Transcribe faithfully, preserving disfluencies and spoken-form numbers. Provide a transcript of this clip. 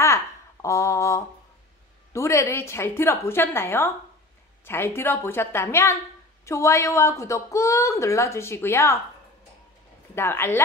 어, 노래를 잘 들어보셨나요? 잘 들어보셨다면 좋아요와 구독 꾹 눌러주시고요. 그 다음 알람.